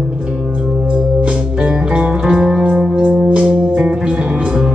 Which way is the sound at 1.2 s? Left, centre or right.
Right.